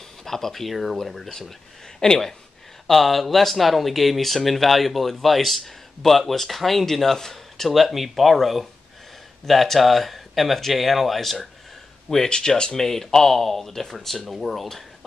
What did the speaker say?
Pop up here or whatever. Anyway, Les not only gave me some invaluable advice, but was kind enough to let me borrow that MFJ analyzer, which just made all the difference in the world.